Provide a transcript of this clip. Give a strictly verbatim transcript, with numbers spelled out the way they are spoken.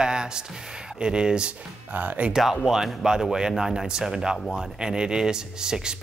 Fast. It is uh, a dot one, by the way, a nine nine seven dot one, and it is six speed.